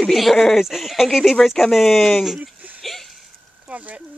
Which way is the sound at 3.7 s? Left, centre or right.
Right.